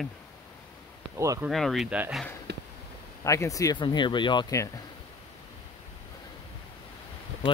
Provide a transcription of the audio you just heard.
Look, we're gonna read that. I can see it from here, but y'all can't.